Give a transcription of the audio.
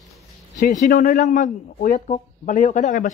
Si Nonoy lang mag-uyat ko. Palayo ka da kay.